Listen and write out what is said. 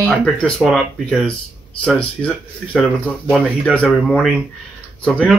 I picked this one up because he said it was one that he does every morning. So I'm thinking.